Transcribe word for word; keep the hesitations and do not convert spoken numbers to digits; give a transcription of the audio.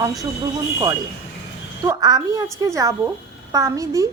অংশগ্রহণ করে। তো আমি আজকে যাব পামিদি।